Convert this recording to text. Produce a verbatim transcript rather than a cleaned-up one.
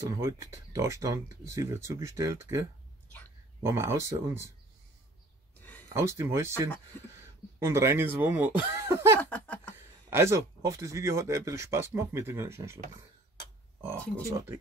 Dann heute da stand, sie wird zugestellt, gell? Ja. Waren wir außer uns. Aus dem Häuschen und rein ins Womo. Also, hoffe, das Video hat euch ein bisschen Spaß gemacht mit dem Schluck. Ah, großartig.